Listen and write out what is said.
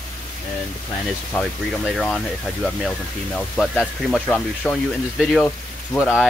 And the plan is to probably breed them later on if I do have males and females. But that's pretty much what I'm going to be showing you in this video. It's what I